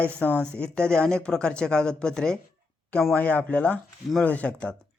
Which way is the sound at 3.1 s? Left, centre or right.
Left.